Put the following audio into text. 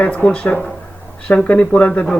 High school, Shankanipura ಅಂತ.